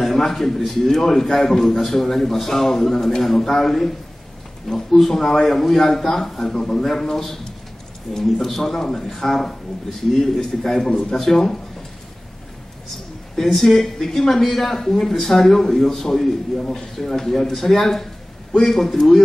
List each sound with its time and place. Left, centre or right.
0.0 s a man's voice: centre
6.4 s a man's voice: left
6.7 s a man's voice: centre
13.4 s a man's voice: centre